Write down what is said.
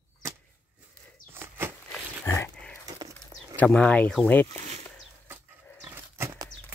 120 không hết.